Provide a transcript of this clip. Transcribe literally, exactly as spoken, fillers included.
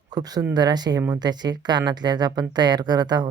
खूप सुंदर असे हे मोत्याचे कानातले आज आपण तयार करत आहोत.